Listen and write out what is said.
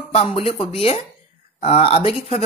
পাম বুলি কবিয়ে আৱেগিকভাৱে।